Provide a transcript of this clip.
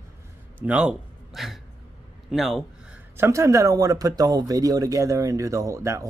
No. No. Sometimes I don't want to put the whole video together and do that